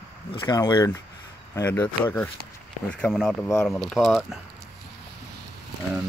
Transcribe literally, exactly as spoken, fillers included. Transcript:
It's kind of weird. I had that sucker was coming out the bottom of the pot, and